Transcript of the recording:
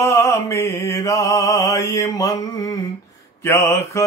मेरा ये मन क्या।